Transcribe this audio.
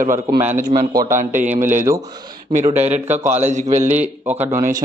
వరకు management quota అంటే ఏమీ లేదు. మీరు డైరెక్ట్గా కాలేజీకి వెళ్ళి ఒక డొనేషన్.